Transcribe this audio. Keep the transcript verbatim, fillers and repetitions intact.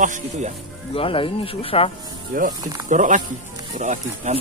Los gitu ya. Enggak lah, ini susah. Yuk, digorok lagi, gorok lagi. Nanti.